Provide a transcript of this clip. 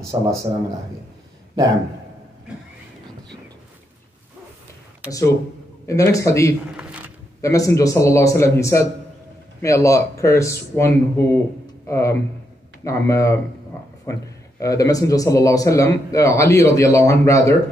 نسأل الله السلامة والعافية. نعم. So in the next hadith, the Messenger sallallahu alaihi wasallam, he said, may Allah curse one who, the Messenger sallallahu alaihi wasallam, Ali radiallahu anhu rather,